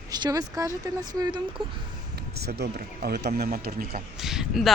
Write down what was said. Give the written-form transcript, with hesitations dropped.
Що ви скажете на свою думку? Все добре, але там нема турніка. Да.